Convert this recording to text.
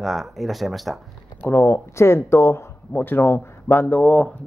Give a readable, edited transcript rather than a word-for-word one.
がいらっしゃいました。このチェーンともちろんバンドを。